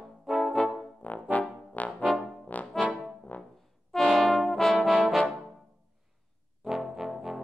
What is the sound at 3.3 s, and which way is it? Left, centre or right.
Brass instrument, left.